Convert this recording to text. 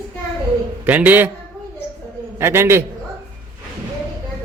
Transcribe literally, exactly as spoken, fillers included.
Candy, A candy.